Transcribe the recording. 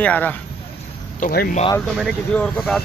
नहीं आ रहा। तो भाई माल तो मैंने किसी और को पास।